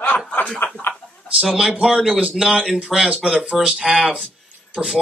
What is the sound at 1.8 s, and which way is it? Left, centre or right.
Speech, centre.